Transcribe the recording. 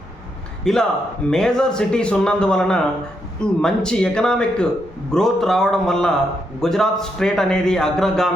ఇలా major cities ఉన్నందువలన మంచి ఎకనామిక్ గ్రోత్ రావడం వల్ల గుజరాత్ స్టేట్ అనేది అగ్రగామి.